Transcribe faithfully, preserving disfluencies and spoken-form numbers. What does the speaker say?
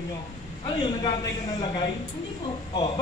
Nyo. Ano yun, nag-aantay ka ng lagay? Hindi po. Oh,